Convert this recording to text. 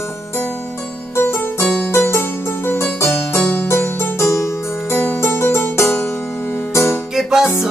¿Qué pasó?